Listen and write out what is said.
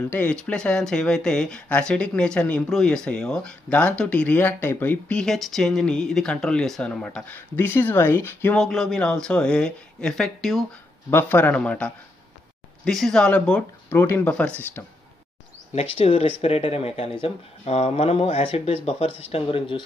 అంటే H+ ions ఏవైతే acidic నేచర్ని ఇంప్రూవ్ చేస్తాయో దాంతో రియాక్ట్ అయిపోయి pH చేంజ్ని ఇది కంట్రోల్ చేస్తుంది అనమాట. This is why haemoglobin also a effective buffer అనమాట. This is all about protein buffer system. Next respiratory mechanism. మనము acid base buffer system గురించి.